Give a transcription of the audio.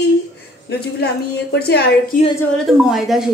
লুচিগুলো আমি ইয়ে করছি। আর কি হয়েছে বলো তো, ময়দা।